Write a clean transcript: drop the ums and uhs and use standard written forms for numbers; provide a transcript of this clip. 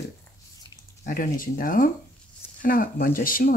마련해 준 다음 하나 먼저 심어.